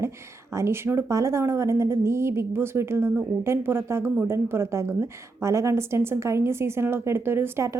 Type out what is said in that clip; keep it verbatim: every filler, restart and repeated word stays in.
അനീഷിനോട് പലതവണ പറയുന്നുണ്ട്, നീ ഈ ബിഗ് ബോസ് വീട്ടിൽ നിന്ന് ഉടൻ പുറത്താകും, ഉടൻ പുറത്താകുമെന്ന്. പല കണ്ടസ്റ്റൻസും കഴിഞ്ഞ സീസണിലൊക്കെ എടുത്തൊരു സ്ട്രാറ്റ.